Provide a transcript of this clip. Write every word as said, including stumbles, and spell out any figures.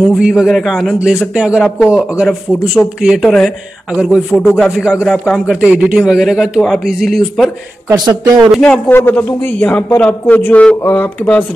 Movie वगैरह का आनंद ले सकते हैं। अगर आपको अगर आप फोटोशॉप क्रिएटर है, अगर कोई फोटोग्राफी का अगर आप काम करते हैं, एडिटिंग वगैरह का, तो आप इजीली उस पर कर सकते हैं। और मैं आपको और बता दूं कि यहाँ पर आपको जो आपके पास।